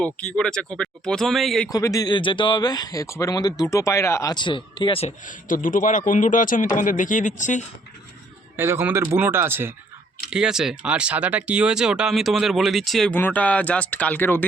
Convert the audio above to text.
কী করেছে খোপে। প্রথমেই এই খোপে যেতে হবে। এই খোপের মধ্যে দুটো পায়রা আছে, ঠিক আছে। তো দুটো পায়রা কোন দুটো আছে আমি তোমাদের দেখিয়ে দিচ্ছি। এই দেখো আমাদের বুনোটা আছে, ঠিক আছে। আর সাদাটা কী হয়েছে ওটা আমি তোমাদের বলে দিচ্ছি। এই বুনোটা জাস্ট কালকের।